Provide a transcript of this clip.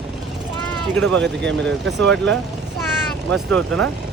तिकडे बघायचं कॅमेरा. कसं वाटलं? मस्त होतं ना?